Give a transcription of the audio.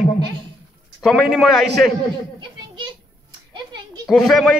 Kufa mo oinima oyo aishe. Kufe mo.